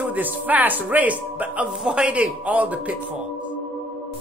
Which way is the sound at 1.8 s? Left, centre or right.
Centre.